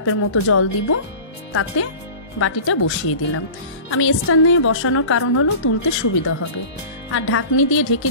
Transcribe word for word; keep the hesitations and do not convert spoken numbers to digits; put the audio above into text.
মতো জল দিব, তাতে বাটিটা বসিয়ে দিলাম। আমি স্ট্যান্ডে বসানোর কারণ হলো তুলতে সুবিধা হবে। আর ঢাকনি দিয়ে ঢেকে।